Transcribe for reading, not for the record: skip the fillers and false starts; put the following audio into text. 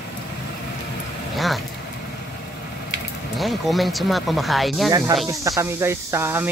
Ayan. Ayan, comment sa mga kumakain yan, guys. Yan, Harvest na kami guys sa aming.